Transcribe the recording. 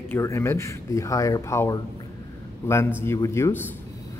Your image, the higher powered lens you would use.